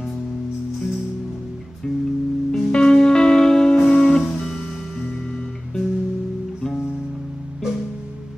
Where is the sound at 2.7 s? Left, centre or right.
Centre.